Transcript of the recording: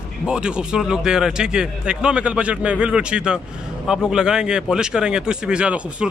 बहुत ही खूबसूरत लुक दे रहा है, ठीक है। इकोनॉमिकल बजट में वेलवेट शीट आप लोग लगाएंगे, पॉलिश करेंगे तो इससे भी ज़्यादा खूबसूरत।